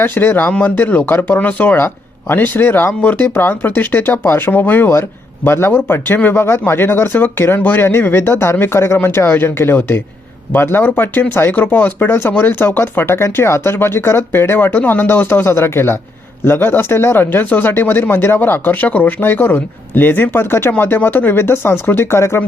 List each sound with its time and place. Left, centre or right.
0.0 s speech: left